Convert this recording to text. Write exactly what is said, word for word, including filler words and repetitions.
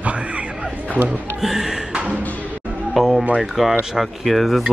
Oh my gosh, how cute is this?